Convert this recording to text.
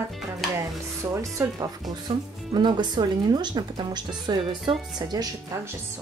Отправляем соль, соль по вкусу. Много соли не нужно, потому что соевый соус содержит также соль.